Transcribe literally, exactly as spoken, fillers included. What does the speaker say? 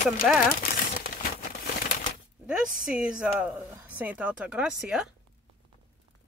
Some baths. This is uh, Saint Altagracia.